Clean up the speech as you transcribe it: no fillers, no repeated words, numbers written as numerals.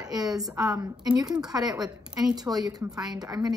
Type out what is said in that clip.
Is, and you can cut it with any tool you can find. I'm gonna